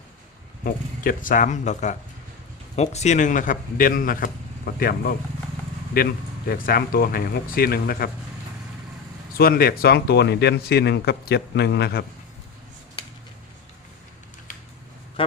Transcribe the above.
673แล้วก็641นะครับ เด่นนะครับพอเตรียมเรา เด่นเลข3ตัวให้641นะครับ ส่วนเลข2ตัวนี่เด่น41กับ71นะครับ